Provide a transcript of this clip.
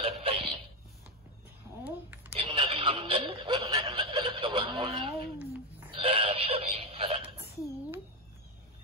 لبيك. إن الحمد والنعمة لك والملك لا شريك لك. T.